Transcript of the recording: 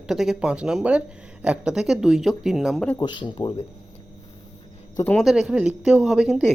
একটা থেকে 5 নম্বরের, একটা থেকে 2 যোগ 3 নম্বরের কোশ্চেন পড়বে। তো তোমাদের এখানে লিখতেও হবে কিন্তু।